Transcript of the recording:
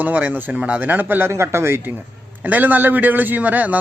എന്ന് പറയുന്ന സിനിമയാണ്. അതിനാണ് ഇപ്പോൾ എല്ലാവരും കട്ട വെയിറ്റിംഗ്. എന്തായാലും നല്ല വീഡിയോകൾ ചെയ്യും വരെ.